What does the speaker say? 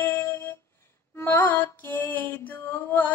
माँ के दुआरे।